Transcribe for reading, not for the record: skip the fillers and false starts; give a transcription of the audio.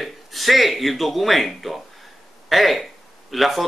Se il documento è la